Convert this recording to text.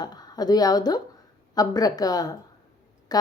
ಅದು ಯಾವುದು? ಅಭ್ರಕ.